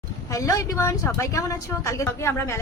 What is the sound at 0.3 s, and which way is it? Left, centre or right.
A woman's voice, centre.